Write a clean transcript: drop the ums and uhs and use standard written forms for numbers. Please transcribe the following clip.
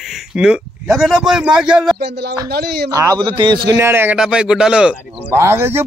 నువ్వు ఎక్కడ పోయి మాట్లాడు. ఆపుతూ తీసుకున్నాడు వెంకటపై గుడ్డలు. బాగా.